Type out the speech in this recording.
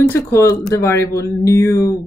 I'm going to call the variable new.